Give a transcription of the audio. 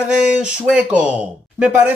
En sueco. Me parece.